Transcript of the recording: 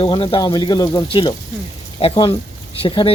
ওখানে তো আওয়ামী লীগের লোকজন ছিল। এখন সেখানে।